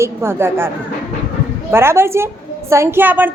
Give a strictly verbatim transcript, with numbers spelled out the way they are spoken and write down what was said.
એક ભાગાકાર. બરાબર છે? સંખ્યા પણ.